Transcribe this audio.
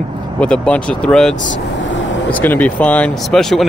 with a bunch of threads. It's gonna be fine, especially when